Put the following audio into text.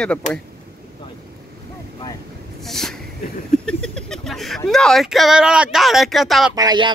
Miedo, pues. No, es que ver a la cara, es que estaba para allá.